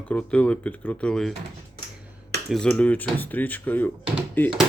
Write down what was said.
Крутили, підкрутили ізолюючою стрічкою і.